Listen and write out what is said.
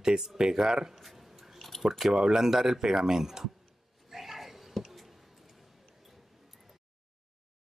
Despegar porque va a ablandar el pegamento.